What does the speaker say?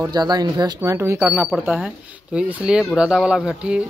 और ज़्यादा इन्वेस्टमेंट भी करना पड़ता है। तो इसलिए बुरादा वाला भट्टी।